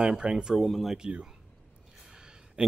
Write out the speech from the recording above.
I am praying for a woman like you. And